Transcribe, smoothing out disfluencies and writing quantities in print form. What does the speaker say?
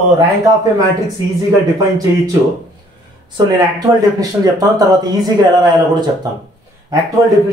Rank of A matrix ఈజీగా define చేయొచ్చు. So నేను యాక్చువల్ డెఫినేషన్ చెప్తాను, తర్వాత ఈజీగా ఎలా రాయాలో కూడా చెప్తాను. Actual definition.